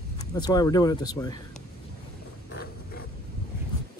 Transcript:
That's why we're doing it this way.